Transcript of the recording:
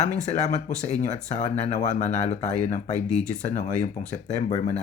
Maraming salamat po sa inyo at sana nawa manalo tayo ng 5 digits ano ngayon pong September.